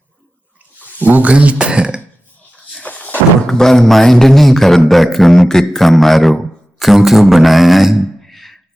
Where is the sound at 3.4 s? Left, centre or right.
Centre.